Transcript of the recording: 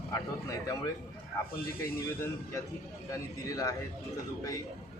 आठवत नाही. त्यामुळे आपण जे काही निवेदन या ठिकाणी दिलेलं आहे, तुमचा जो काही